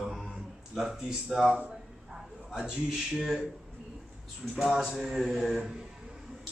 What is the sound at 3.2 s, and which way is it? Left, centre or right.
Speech, centre.